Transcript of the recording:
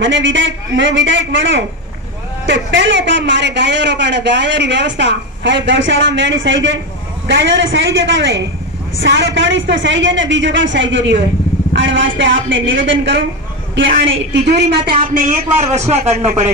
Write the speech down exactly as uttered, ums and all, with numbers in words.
મને વિધાયક હું વિધાયક બનો તો પહેલો કામ મારે ગાયોરો, કારણ ગાયોની વ્યવસ્થા હવે ગૌશાળા મેણી સહી છે. ગાયોને સહી છે કામે સારો પાણી તો સહી છે ને બીજો કામ સહી રહ્યો હોય. આને વાસ્તે આપને નિવેદન કરું કે આને તિજોરી માટે આપને એક વાર વસવા કરનો પડે.